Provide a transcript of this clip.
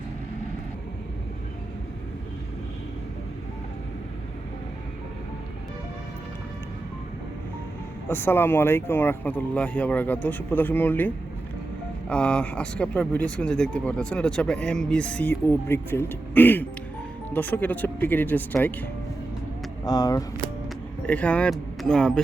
আসসালামু আলাইকুম রহমতুল্লাহি বারাকাতু। সুপ্রদর্শক মণ্ডলী, আজকে আপনার ভিডিও স্ক্রিনে যে দেখতে পাচ্ছেন এটা হচ্ছে আপনার MBCO brickfield. দর্শক, এটা হচ্ছে পিকেডিটি স্ট্রাইক। আর এখানে বেশ।